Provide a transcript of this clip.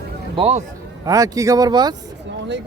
বস। হ্যাঁ, কি খবর বস?